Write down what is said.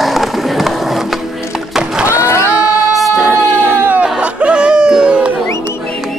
Studying about that good old way.